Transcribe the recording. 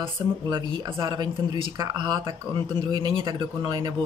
Se mu uleví a zároveň ten druhý říká, aha, tak on ten druhý není tak dokonalý, nebo